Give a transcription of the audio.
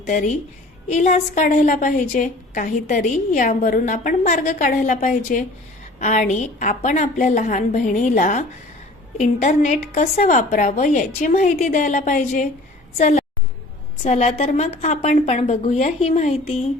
तरी इलाज काढायला पाहिजे, काहीतरी यावरून आपण मार्ग काढायला पाहिजे आणि आपण आपल्या लहान बहिणीला इंटरनेट कसं वापरावं याची माहिती द्यायला पाहिजे. चला चला तर मग आपण पण बघूया ही माहिती.